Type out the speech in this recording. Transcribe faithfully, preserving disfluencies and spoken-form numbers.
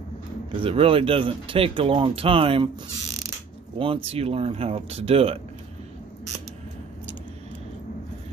Because it really doesn't take a long time once you learn how to do it.